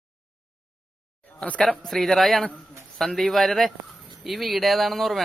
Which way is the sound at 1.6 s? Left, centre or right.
Centre.